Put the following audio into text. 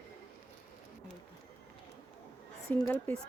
Single piece.